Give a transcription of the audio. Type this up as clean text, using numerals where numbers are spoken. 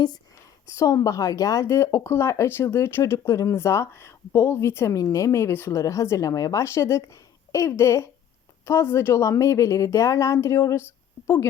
Sonbahar geldi, okullar açıldı, çocuklarımıza bol vitaminli meyve suları hazırlamaya başladık. Evde fazlaca olan meyveleri değerlendiriyoruz. Bugün